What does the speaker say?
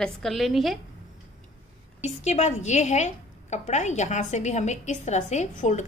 Press कर लेनी है। इसके बाद ये है कपड़ा, यहाँ से भी हमें इस तरह से फोल्ड।